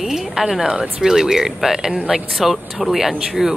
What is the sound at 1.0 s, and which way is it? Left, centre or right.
Speech, centre.